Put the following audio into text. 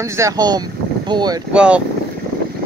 I'm just at home, bored. Well,